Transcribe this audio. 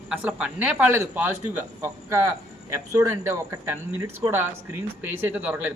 అసలు పన్నే పడలేదు పాజిటివ్గా. ఒక్క ఎపిసోడ్ అంటే ఒక 10 మినిట్స్ కూడా స్క్రీన్ స్పేస్ అయితే దొరకలేదు.